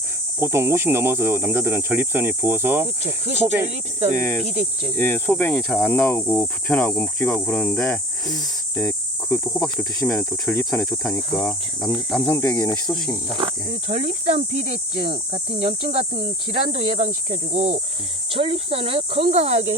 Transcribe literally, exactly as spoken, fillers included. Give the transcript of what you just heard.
보통 오십 넘어서 남자들은 전립선이 부어서 그렇죠. 그것이 전립선 예, 비대증. 예, 소변이 잘 안 나오고 불편하고 묵직하고 그러는데 음. 예, 그것도 호박씨를 드시면 또 전립선에 좋다니까 남, 남성들에게는 희소식입니다. 예. 그 전립선 비대증 같은 염증 같은 질환도 예방시켜주고 전립선을 건강하게.